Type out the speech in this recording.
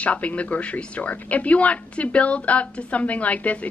Shopping the grocery store. If you want to build up to something like this, it